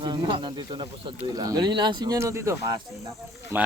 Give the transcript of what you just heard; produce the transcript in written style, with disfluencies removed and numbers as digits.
Nandito na po sa Duila. Ganun yung asin niya no dito. Maasim na.